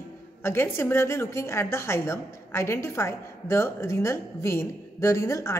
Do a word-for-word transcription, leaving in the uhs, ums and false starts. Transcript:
Again, similarly looking at the hilum, identify the renal vein, the renal artery.